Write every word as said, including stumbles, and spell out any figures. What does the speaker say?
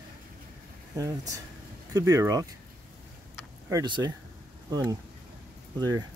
Yeah, it could be a rock. Hard to say. Oh, and another.